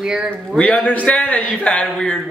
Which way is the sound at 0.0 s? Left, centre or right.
Centre.